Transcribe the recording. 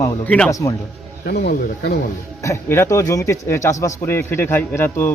হলো বিকাশ মণ্ডল। কেন মারলো এরা? কেন মারলো? এরা তো জমিতে চাষবাস করে খেটে খায়, এরা তো।